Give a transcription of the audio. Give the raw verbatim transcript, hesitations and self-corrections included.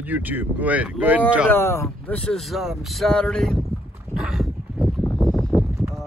YouTube. Go ahead. Go ahead and talk. Lord, uh, this is um, Saturday.